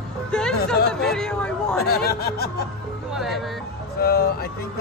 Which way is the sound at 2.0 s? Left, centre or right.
Left.